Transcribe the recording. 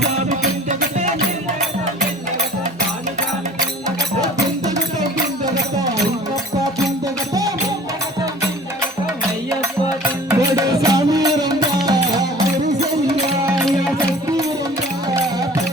சாமி திந்தகத்தோம் திந்தகத்தோம் ஐயப்பா திந்தகத்தோம். சாமி ரொம்ப. சக்தி ரொம்ப.